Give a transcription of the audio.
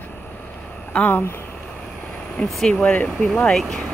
And see what it'd be like.